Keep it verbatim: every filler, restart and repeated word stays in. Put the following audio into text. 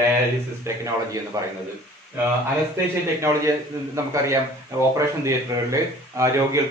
Dialysis technology എന്ന് പറയുന്നത്. Anaesthesia technology നമുക്കറിയാം, ഓപ്പറേഷൻ തിയേറ്ററുകളിൽ രോഗികൾക്ക്.